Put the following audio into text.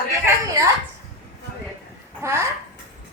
খাবি রাজ? হ্যাঁ।